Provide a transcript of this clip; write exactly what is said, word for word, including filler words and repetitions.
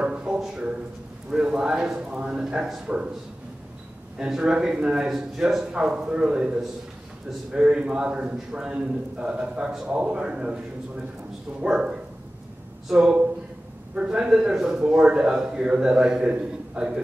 Culture relies on experts, and to recognize just how thoroughly this, this very modern trend uh, affects all of our notions when it comes to work. So pretend that there's a board up here that I could, I could